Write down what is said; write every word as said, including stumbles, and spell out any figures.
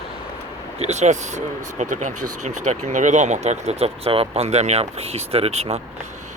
Pierwszy raz spotykam się z czymś takim, no wiadomo, tak, to ta cała pandemia histeryczna.